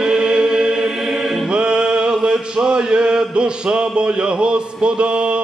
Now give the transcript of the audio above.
Величає душа моя Господа.